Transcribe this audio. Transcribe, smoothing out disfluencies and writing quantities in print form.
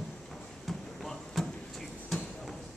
1, 2.